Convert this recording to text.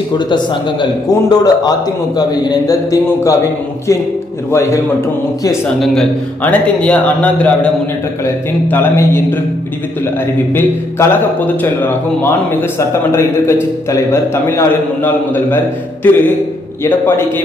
கொடுத்த சங்கங்கள் கூண்டோடு அதிமுகவில் இணைந்த திமுகவின் முக்கிய நிர்வாகிகள் மற்றும் முக்கிய சங்கங்கள். அனைத்திந்திய அண்ணா திராவிட முன்னேற்ற கழகத்தின் தலைமை என்று விடுவித்துள்ள அறிவிப்பில் கழக பொதுச் செயலராகவும் மாண்புமிகு சட்டமன்ற எதிர்க்கட்சி தலைவர் தமிழ்நாட்டின் முன்னாள் முதல்வர் திரு எடப்பாடி கே.